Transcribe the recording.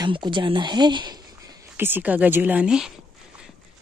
हमको जाना है किसी का गजू लाने।